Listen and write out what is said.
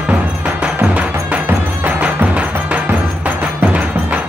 (no speech)